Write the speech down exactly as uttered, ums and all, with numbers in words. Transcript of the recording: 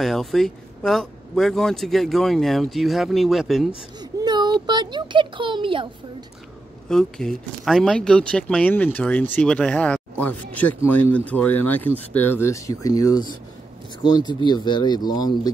Hi, Elfie. Well, we're going to get going now. Do you have any weapons? No, but you can call me Elford. Okay. I might go check my inventory and see what I have. I've checked my inventory and I can spare this you can use. It's going to be a very long, big